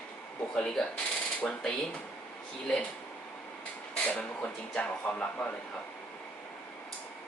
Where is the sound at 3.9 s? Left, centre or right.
Left.